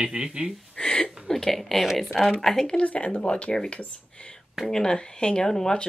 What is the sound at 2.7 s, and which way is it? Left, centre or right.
Speech, left.